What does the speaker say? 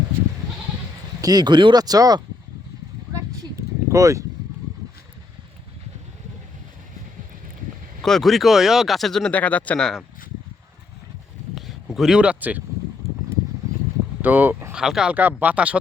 কি ঘুড়ি উড়াচ্ছ? কই কই ঘুড়ি কই? ও গাছের জন্য দেখা যাচ্ছে না, ঘুড়ি উড়াচ্ছে। তো হালকা হালকা বাতাস।